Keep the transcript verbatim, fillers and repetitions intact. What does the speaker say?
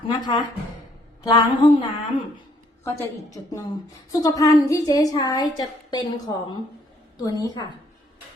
นะคะ ล้างห้องน้ำก็จะอีกจุดหนึ่งสุขภัณฑ์ที่เจ๊ใช้จะเป็นของตัวนี้ค่ะ